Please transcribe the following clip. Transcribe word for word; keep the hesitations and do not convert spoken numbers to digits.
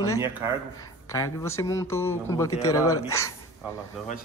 A minha cargo. Cargo e você montou com banqueteira agora. Olha lá, vai.